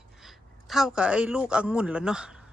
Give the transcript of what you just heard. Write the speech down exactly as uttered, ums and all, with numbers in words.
เท่ากับไอ้ลูกองุ่นแล้วเนาะ